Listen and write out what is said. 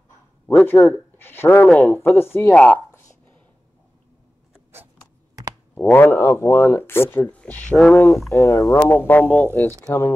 Richard Sherman for the Seahawks. 1 of 1, Richard Sherman, and a Rumble Bumble is coming.